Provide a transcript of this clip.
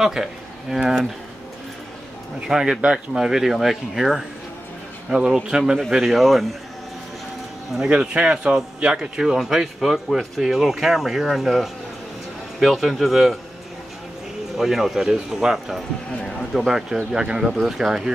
Okay, and I'm gonna try and get back to my video making here. A little 10-minute video, and when I get a chance, I'll yak at you on Facebook with the little camera here and built into the, well, you know what that is, the laptop. Anyway, I'll go back to yakking it up with this guy here.